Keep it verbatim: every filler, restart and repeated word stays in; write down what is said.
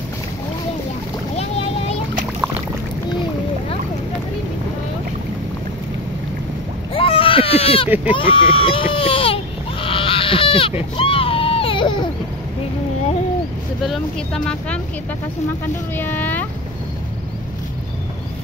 Ya, ya, ya, ya, ya, ya. Iya, Sebelum kita makan, kita kasih makan dulu ya.